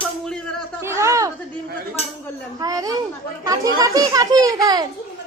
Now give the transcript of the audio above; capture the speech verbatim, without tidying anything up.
মুড়ি বেড়াতে ডিম করতে বারণ করলাম। হায় রে, কাঠি কাঠি কাঠি দেন।